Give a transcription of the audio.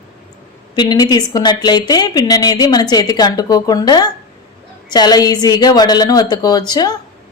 పిండిని తీసుకున్నట్లయితే పిండి అనేది మన చేతికి అంటుకోకుండా చాలా ఈజీగా వడలను ఒత్తుకోవచ్చు.